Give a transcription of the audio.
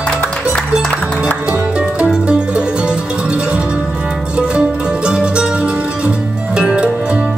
(no speech)